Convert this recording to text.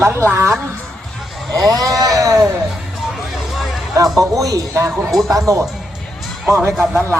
หลานๆ เออ นะ ป้ออุ๊ยนะ คุณครูตาโนด มอบให้กับหล